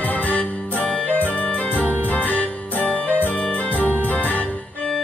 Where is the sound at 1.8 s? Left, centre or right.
Right.